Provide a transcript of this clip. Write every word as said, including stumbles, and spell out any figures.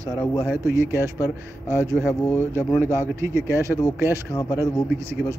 सारा हुआ है। तो ये कैश पर जो है वो जब उन्होंने कहा कि ठीक है कैश है, तो वो कैश कहाँ पर है, तो वो भी किसी के पास।